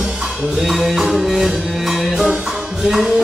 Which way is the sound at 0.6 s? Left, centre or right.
Centre.